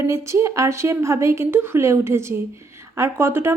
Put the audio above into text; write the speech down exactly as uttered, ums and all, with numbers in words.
নিচ্ছি, আর সেমভাবেই কিন্তু ফুলে উঠেছে। আর কতটা।